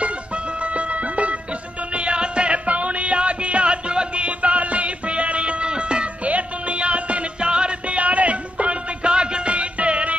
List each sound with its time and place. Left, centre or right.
0.7 s music: right